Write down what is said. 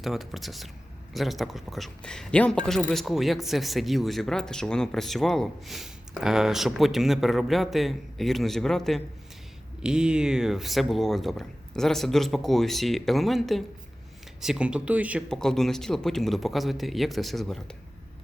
Ставити процесор. Зараз також покажу. Я вам покажу обов'язково, як це все діло зібрати, щоб воно працювало, щоб потім не переробляти, вірно зібрати, і все було у вас добре. Зараз я дорозпаковую всі елементи, всі комплектуючі, покладу на стіл, а потім буду показувати, як це все збирати.